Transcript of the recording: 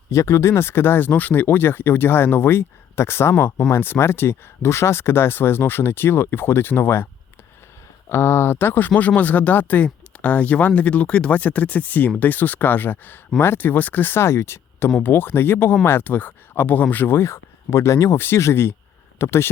Як людина скидає зношений одяг і одягає новий, так само, в момент смерті, душа скидає своє зношене тіло і входить в нове. Також можемо згадати Євангеліє від Луки 20:37, де Ісус каже: «Мертві воскресають, тому Бог не є Богом мертвих, а Богом живих, бо для нього всі живі». Тобто, ще